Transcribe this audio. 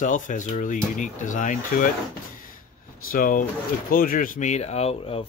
Itself has a really unique design to it. So the closure is made out of